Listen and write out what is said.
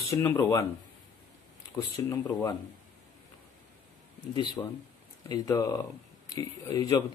Question number 1. Question number 1. This one is the use of.